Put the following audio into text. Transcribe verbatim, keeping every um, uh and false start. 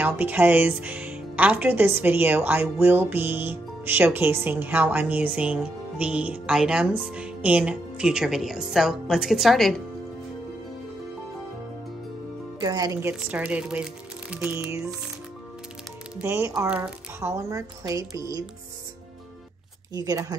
Because after this video, I will be showcasing how I'm using the items in future videos. So let's get started. Go ahead and get started with these. They are polymer clay beads. You get a hundred.